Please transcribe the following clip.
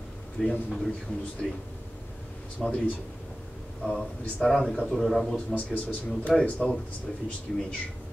Клиентами других индустрий. Смотрите, рестораны, которые работают в Москве с 8 утра, их стало катастрофически меньше.